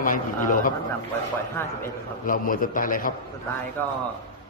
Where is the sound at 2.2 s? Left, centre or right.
Left.